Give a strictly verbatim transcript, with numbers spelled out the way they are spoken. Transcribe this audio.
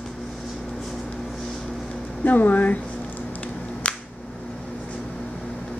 No more.